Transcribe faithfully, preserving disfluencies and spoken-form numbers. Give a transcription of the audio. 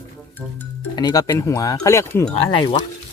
อันนี้ก็เป็นหัวเขาเรียกหัวอะไรวะ